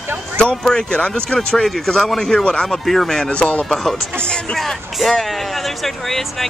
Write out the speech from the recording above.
Don't break it. I'm just going to trade you because I want to hear what I'm a Beer Man is all about. Yeah. I'm Heather Sartorius, and I